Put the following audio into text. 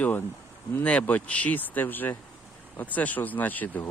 Небо чисте вже. Оце що значить.